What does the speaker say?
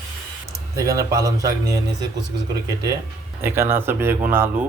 এখানে পালং শাক নিয়ে নিয়েছি কুচি কুচি করে কেটে। এখানে আছে বেগুন, আলু।